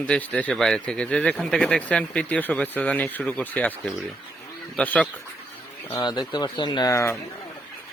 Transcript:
দেশ দেশের বাইরে থেকে যে যেখান থেকে দেখছেন প্রীতি ও শুভেচ্ছা জানিয়ে শুরু করছি আজকে ভিডিও। দর্শক, দেখতে পাচ্ছেন।